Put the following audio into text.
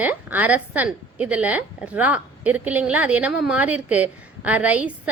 அரசன், இதுல ரா இருக்கு இல்லைங்களா, அது என்னவா மாறி இருக்கு? ரைசன்.